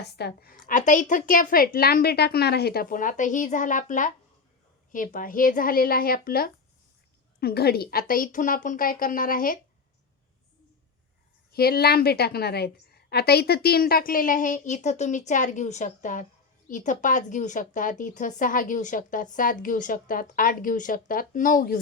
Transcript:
असतात. आता इथं कॅफेट लांबी टाकणार आहेत आपण. आता ही झाला आपला, हे पहा, हे झालेलं आहे आपलं घडी. आता इथून आपण काय करणार आहेत, हे लांबी टाकणार आहेत. आता इथं 3 टाकलेले आहे, इथं तुम्ही 4 घेऊ शकतात, इथं 5 घेऊ शकतात, इथं 6 घेऊ शकतात, 7 घेऊ शकतात, 8 घेऊ शकतात, 9 घेऊ.